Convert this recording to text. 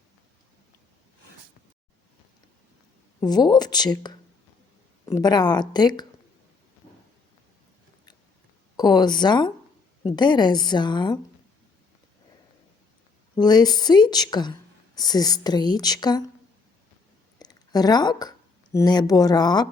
Вовчик, братик, коза дереза, лисичка сестричка, рак неборак.